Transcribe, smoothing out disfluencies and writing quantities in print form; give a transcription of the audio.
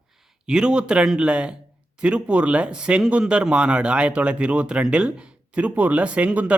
22 திருப்பூரில் செங்குந்தர் மாநாடு. 1922 திருப்பூரில் செங்குந்தர்